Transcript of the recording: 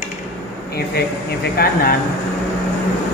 Efek kanan.